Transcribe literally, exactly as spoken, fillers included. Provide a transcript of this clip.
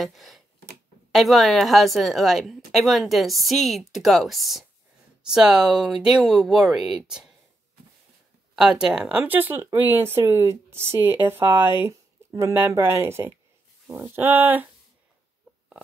Everyone hasn't, like, everyone didn't see the ghosts. So they were worried. Oh, damn. I'm just reading through to see if I remember anything. Uh,